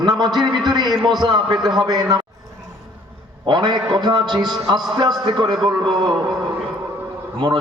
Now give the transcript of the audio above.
নামাজের ভিতরে মজা পেতে হবে না। অনেক কথা আছে, আস্তে আস্তে করে বলবো।